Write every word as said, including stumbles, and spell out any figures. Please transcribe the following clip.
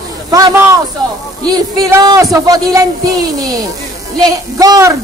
Famoso, il filosofo di Lentini, le Gordi.